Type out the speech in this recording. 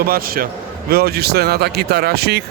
Zobaczcie, wychodzisz sobie na taki tarasik.